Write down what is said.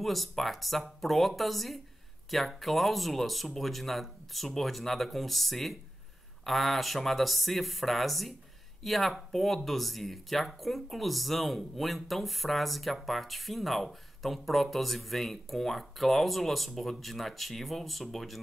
Duas partes. A prótase, que é a cláusula subordinada com C, a chamada C-frase, e a apódose, que é a conclusão, ou então frase, que é a parte final. Então, prótese vem com a cláusula subordinativa ou subordinada.